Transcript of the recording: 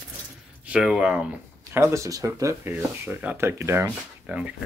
So how this is hooked up here, I'll take you downstairs.